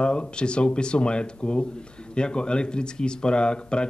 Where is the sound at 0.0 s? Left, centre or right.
Left.